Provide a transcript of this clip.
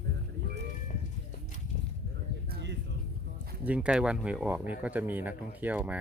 ยิ่งใกล้วันหวยออกนี่ก็จะมีนักท่องเที่ยวมา